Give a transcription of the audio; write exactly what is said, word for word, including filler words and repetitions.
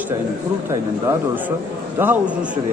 Kurultayının daha doğrusu daha uzun süreye.